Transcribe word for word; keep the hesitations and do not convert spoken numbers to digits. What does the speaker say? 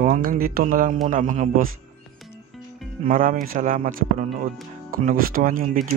So hanggang dito na lang muna mga boss. Maraming salamat sa panonood. Kung nagustuhan yung video.